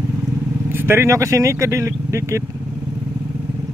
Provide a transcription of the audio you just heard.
Steringnya ke sini ke dikit.